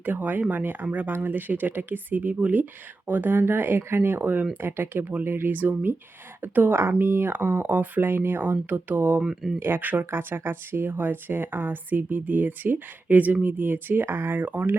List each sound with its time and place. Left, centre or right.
0.0 s speech: right
9.2 s speech: centre
9.6 s speech: right